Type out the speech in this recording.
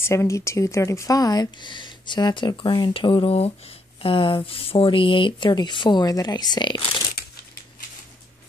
72.35. So that's a grand total of 48.34 that I saved.